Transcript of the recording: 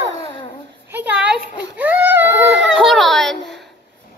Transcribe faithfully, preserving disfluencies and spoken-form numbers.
Hey guys. Hold on.